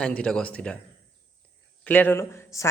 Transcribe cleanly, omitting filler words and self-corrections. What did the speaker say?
Sine theta cos theta. Clear হলো?